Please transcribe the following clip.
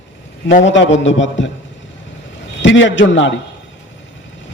মমতা বন্দ্যোপাধ্যায়, তিনি একজন নারী।